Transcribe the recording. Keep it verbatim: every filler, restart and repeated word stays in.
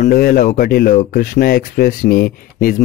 రెండు వేల ఒకటిలో కృష్ణా ఎక్స్ప్రెస్ని.